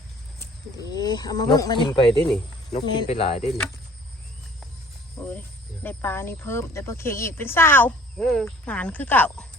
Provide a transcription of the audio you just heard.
ดีเอามา นก เบิ่งมา กินไปได้นี่ นกกินไปหลายได้นี่ โอ้ยได้ปลานี่เพิ่มได้ปลาเค็งอีกเป็นสาว เออ หมานคือเก่า